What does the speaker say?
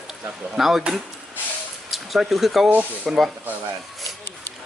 หนาวกิน ซอยจุคือเก่าเพิ่นบ่ ค่อยว่า